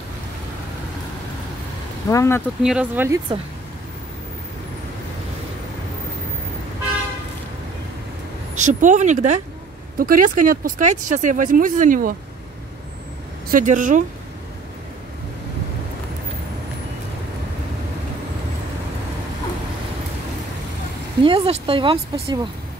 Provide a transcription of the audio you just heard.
Главное тут не развалиться. Шиповник, да? Только резко не отпускайте, сейчас я возьмусь за него. Все, держу. Не за что, и вам спасибо.